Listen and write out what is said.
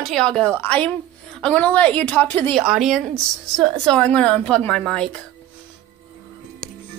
Santiago, I'm gonna let you talk to the audience, so I'm gonna unplug my mic.